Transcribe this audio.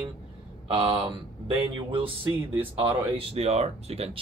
Then you will see this AutoHDR, so you can